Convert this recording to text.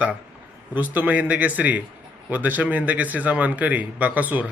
रुस्तम हिंदकेसरी व दशम हिंदकेसरीचा मानकरी बकासूर.